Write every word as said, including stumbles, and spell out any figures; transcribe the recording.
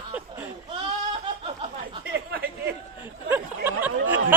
ไม่จริงไม่จริง